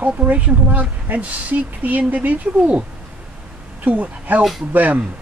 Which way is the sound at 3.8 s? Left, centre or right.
Right.